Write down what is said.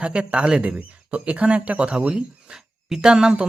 থাকে তাহলে দেবে। তো এখানে একটা কথা বলি, পিতার নাম।